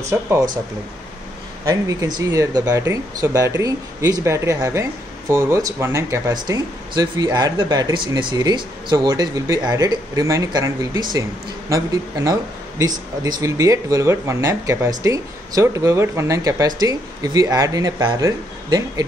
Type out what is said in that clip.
Power supply. And we can see here the battery. So battery, each battery have a 4 volts 1 amp capacity. So if we add the batteries in a series, so voltage will be added, remaining current will be same. Now this will be a 12 volt 1 amp capacity. So 12 volt 1 amp capacity, if we add in a parallel, then it